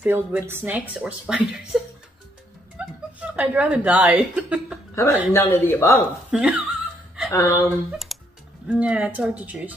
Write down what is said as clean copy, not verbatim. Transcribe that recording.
Filled with snakes or spiders? I'd rather die. How about none of the above? Yeah, it's hard to choose.